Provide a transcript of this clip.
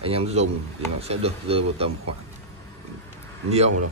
Anh em dùng thì nó sẽ được rơi vào tầm khoảng nhiều rồi.